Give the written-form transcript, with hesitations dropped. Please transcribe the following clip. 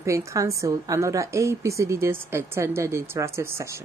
Council and other APC leaders attended the interactive session.